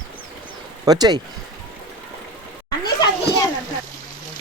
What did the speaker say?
వచ్చేయి.